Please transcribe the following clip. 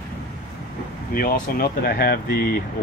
And you'll also note that I have the